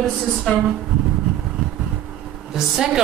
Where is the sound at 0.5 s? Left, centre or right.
Centre.